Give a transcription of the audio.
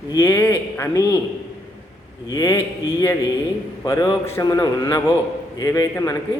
ఏ అమి ఏ ఇయవి పరోక్షమున ఉన్నవో, ఏవైతే మనకి.